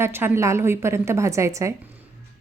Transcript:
छान लाल होईपर्यंत भाजायचा आहे.